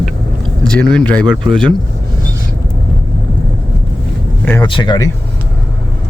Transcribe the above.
Genuine driver প্রয়োজন। এই হচ্ছে গাড়ি।